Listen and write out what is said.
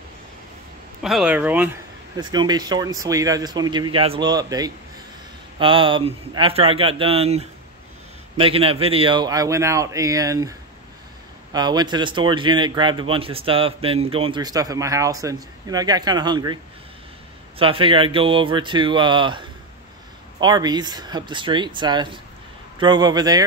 Well, hello everyone. It's going to be short and sweet. I just want to give you guys a little update. After I got done making that video, I went out and went to the storage unit, grabbed a bunch of stuff, been going through stuff at my house, and you know, I got kind of hungry. So I figured I'd go over to Arby's up the street. So I drove over there.